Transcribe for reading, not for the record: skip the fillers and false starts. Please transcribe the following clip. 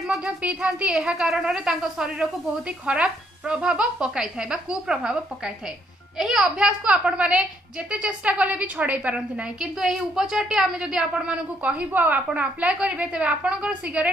ମଧ୍ୟ ପିଇଥାନ୍ତି। ଏହା କାରଣରେ ତାଙ୍କ ଶରୀରକୁ ବହୁତ ହି ଖରାପ ପ୍ରଭାବ ପକାଇଥାଏ ବା କୁପ୍ରଭାବ ପକାଇଥାଏ। ଏହି ଅଭ୍ୟାସକୁ ଆପଣମାନେ ଯେତେ ଚେଷ୍ଟା କଲେ ବି ଛଡ଼େଇ ପାରନ୍ତି ନାହିଁ। କିନ୍ତୁ ଏହି ଉପଚାରଟି ଆମେ ଯଦି ଆପଣମାନଙ୍କୁ କହିବୁ ଆଉ ଆପଣ ଆପ୍ଲାଏ କରିବେ, ତେବେ ଆପଣଙ୍କର ସିଗାରେଟ।